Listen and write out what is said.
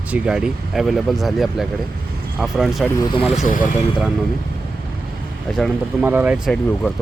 ची गाडी अवेलेबल झाली आपल्याकडे. हा front side view तुम्हाला शो करतो मित्रांनो मी. त्याच्यानंतर तुम्हाला right side view करतो.